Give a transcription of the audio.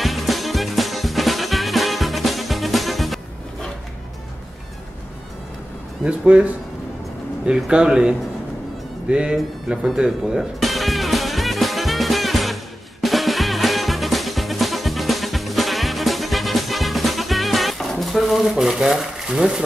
Después, el cable de la fuente de poder. Después vamos a colocar nuestro